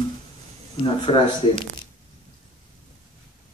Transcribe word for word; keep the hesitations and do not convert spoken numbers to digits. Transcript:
Una frase.